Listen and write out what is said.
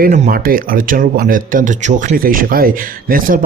માટે અડચણરૂપ અને અત્યંત જોખમી કહી શકાય. નેશનલ.